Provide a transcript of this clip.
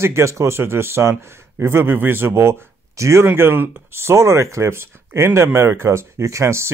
It gets closer to the sun, it will be visible during a solar eclipse in the Americas. You can see.